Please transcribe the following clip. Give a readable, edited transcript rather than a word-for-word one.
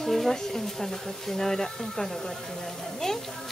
よし、うん、今度こっちの裏、うん、今度こっちの裏ね。